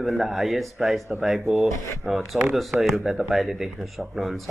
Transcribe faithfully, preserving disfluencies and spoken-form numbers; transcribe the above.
सबैभन्दा highest price तपाईँको चौध सय रुपियाँ तपाईँले देख्न सक्नुहुन्छ।